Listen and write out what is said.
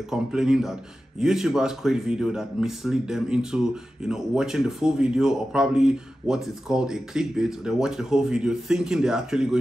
Complaining that YouTubers create video that mislead them into, you know, watching the full video, or probably what is called a clickbait. They watch the whole video thinking they're actually going